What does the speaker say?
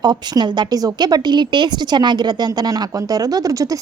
Optional, that is okay, but ಇಲ್ಲಿ taste ಚೆನ್ನಾಗಿರುತ್ತೆ ಅಂತ ನಾನು ಹಾಕೊತಾ ಇರೋದು. ಅದ್ರ ಜೊತೆ.